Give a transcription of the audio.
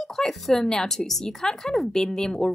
Quite firm now too, so you can't kind of bend them or